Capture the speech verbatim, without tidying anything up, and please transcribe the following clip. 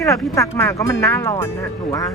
ที่เราพี่ตักมาก็มันหน้าร้อนนะหนูว่า